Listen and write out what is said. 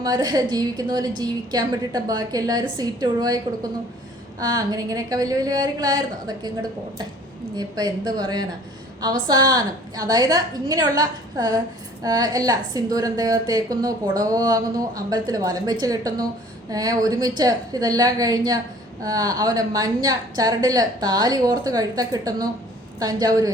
ജീവിക്കുന്ന പോലെ ജീവിക്കാൻ വേണ്ടിയിട്ട് ബാക്കി എല്ലാവരും സീറ്റ് ഒഴിവായി കൊടുക്കുന്നു. അങ്ങനെ ഇങ്ങനെയൊക്കെ വലിയ വലിയ കാര്യങ്ങളായിരുന്നു. അതൊക്കെ ഇങ്ങോട്ട് പോട്ടെ, ഇനിയിപ്പോൾ എന്ത് പറയാനാ. അവസാനം അതായത് ഇങ്ങനെയുള്ള എല്ലാ സിന്ദൂരം തേക്കുന്നു, പുടവ വാങ്ങുന്നു, അമ്പലത്തിൽ വലം വെച്ച് കെട്ടുന്നു. ഒരുമിച്ച് ഇതെല്ലാം കഴിഞ്ഞ് അവനെ മഞ്ഞ ചരടിൽ താലി കോർത്ത് കഴുത്ത കിട്ടുന്നു തഞ്ചാവൂർ.